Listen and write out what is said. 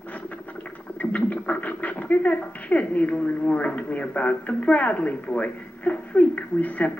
You're that kid Needleman warned me about, the Bradley boy, the freak we separated.